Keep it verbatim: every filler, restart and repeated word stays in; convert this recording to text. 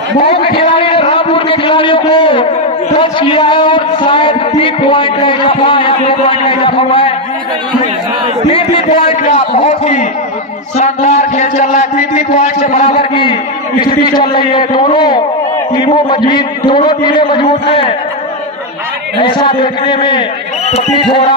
मऊ के खिलाड़ी ने रामपुर के खिलाड़ियों को टच किया है और शायद तीन पॉइंट का इजाफा या दो पॉइंट का इजाफा हुआ है। तीन तीन पॉइंट का बहुत ही शानदार खेल चल रहा है। तीन तीन पॉइंट से बराबर की स्थिति चल रही है। दोनों टीमों मजबूत, दोनों टीमें मजबूत है। ऐसा देखने में प्रतीत हो रहा।